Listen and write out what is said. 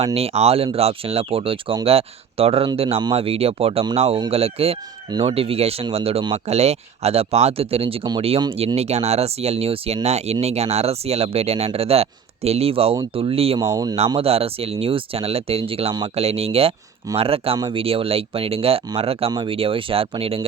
பண்ணி ஆளுன்ற ஆப்ஷனில் போட்டு வச்சுக்கோங்க. தொடர்ந்து நம்ம வீடியோ போட்டோம்னா உங்களுக்கு நோட்டிஃபிகேஷன் வந்துடும் மக்களே. அதை பார்த்து தெரிஞ்சுக்க முடியும் இன்றைக்கான அரசியல் நியூஸ் என்ன, இன்றைக்கான அரசியல் அப்டேட் என்னன்றதை தெளிவாகவும் துல்லியமாகவும் நமது அரசியல் நியூஸ் சேனலில் தெரிஞ்சுக்கலாம் மக்களே. நீங்கள் மறக்காமல் வீடியோவை லைக் பண்ணிவிடுங்க, மறக்காமல் வீடியோவை ஷேர் பண்ணிவிடுங்க.